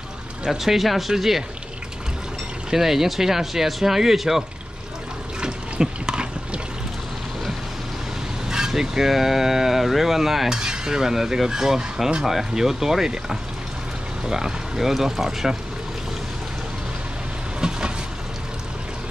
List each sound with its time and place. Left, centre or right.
0.5 s speech: centre
2.7 s speech: centre
5.4 s water: centre
8.5 s speech: centre
10.5 s speech: centre
17.6 s train: centre